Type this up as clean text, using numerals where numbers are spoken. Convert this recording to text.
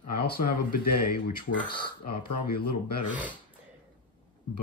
I also have a bidet, which works probably a little better.